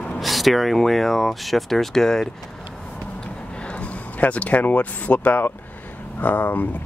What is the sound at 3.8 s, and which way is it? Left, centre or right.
Speech, left.